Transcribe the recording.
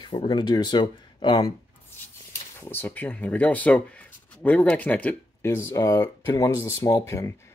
What we're going to do, so pull this up here. There we go. So the way we're going to connect it is pin 1 is the small pin.